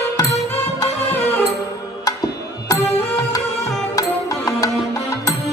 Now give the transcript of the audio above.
(no speech)